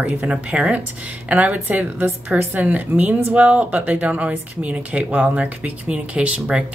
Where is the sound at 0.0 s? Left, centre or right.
Centre.